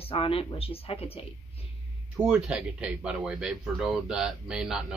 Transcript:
On it, which is Hecate. Who is Hecate, by the way, babe, for those that may not know?